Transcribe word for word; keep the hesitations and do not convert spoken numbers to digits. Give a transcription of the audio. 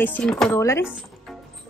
Cinco dólares.